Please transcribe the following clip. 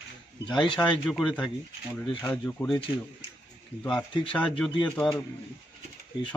যাই সাহায্য করে থাকি, অলরেডি সাহায্য করেছিও, কিন্তু আর্থিক সাহায্য দিয়ে তো আর এই।